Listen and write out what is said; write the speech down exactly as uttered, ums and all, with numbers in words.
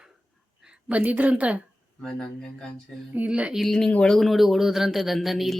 ಬಂದಿದ್ರಂತ. ಮತ್ತೆ ನಂಗೆ ಕಾಣಿಸಿಲ್ಲ. ಇಲ್ಲ, ಇಲ್ಲಿ ನಿಂಗೆ ಒಳಗೆ ನೋಡಿ ಓಡೋದ್ರಂತ ದಂದನಿ ಇಲ್ಲಿ.